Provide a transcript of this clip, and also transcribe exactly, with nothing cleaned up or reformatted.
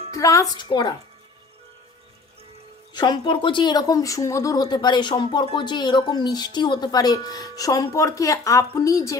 Trust করা। সম্পর্ক যে এরকম সুমধুর হতে পারে, সম্পর্ক যে এরকম মিষ্টি হতে পারে, সম্পর্কে আপনি যে।